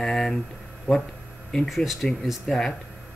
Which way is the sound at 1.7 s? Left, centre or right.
Centre.